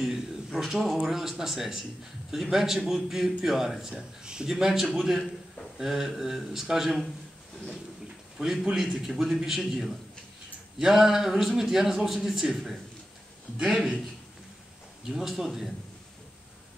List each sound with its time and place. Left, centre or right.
0.5 s speech: centre
3.9 s a man's voice: centre
8.4 s a man's voice: centre
15.0 s speech: centre